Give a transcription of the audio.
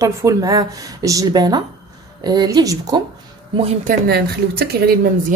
الفول مع الجلبانه اللي عجبكم. المهم كنخليو حتى كيغلي الماء مزيان.